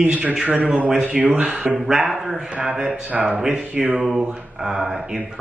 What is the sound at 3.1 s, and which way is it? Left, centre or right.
Speech, right.